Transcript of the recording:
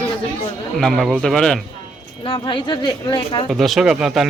যোগাযোগ করবে। নাম্বার বলতে পারেন? না ভাই, যে লেখা। তো দর্শক, আপনার।